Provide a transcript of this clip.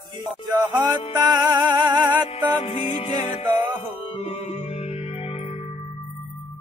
जहता त भीजे दहो।